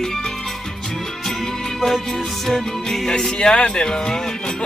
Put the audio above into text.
Cuci baju sendiri. Kasihan deh lo.